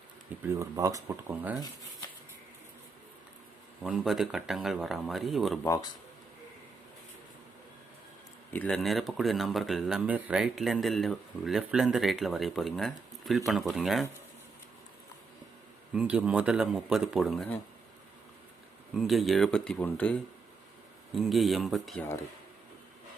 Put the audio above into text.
இப்படி ஒரு பாக்ஸ் போட்டுக்கோங்க. 9 கட்டங்கள் வரா மாதிரி ஒரு பாக்ஸ். இதில் நிரப்பக்கூடிய நம்பர்கள் எல்லாமே ரைட்லேருந்து லெஃப்ட்லேருந்து ரைட்டில் வரைய போகிறீங்க, ஃபில் பண்ண போகிறீங்க. இங்கே முதல்ல 30 போடுங்க, இங்கே 71, இங்கே 86.